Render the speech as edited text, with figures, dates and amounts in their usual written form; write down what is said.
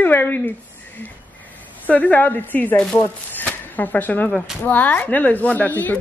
Wearing it. So these are all the teas I bought from Fashion Nova. What? Nello is one that introduced.